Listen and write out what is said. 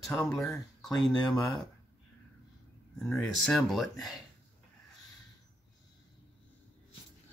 Tumbler, clean them up, and reassemble it.